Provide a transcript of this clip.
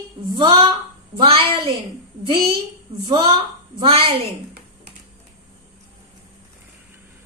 V, violin. V, V, violin.